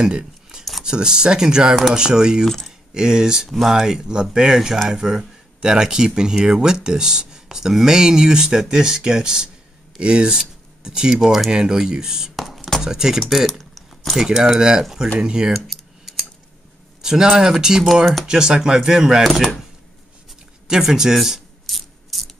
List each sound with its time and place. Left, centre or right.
0.0 s scissors: centre
0.8 s speech: centre
2.4 s speech: centre
2.9 s speech: centre
12.4 s chopping: centre
12.8 s speech: centre
15.5 s typing: centre
17.0 s speech: centre
19.2 s speech: centre
20.6 s a sound: centre